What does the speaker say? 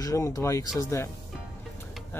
Режим 2xSD.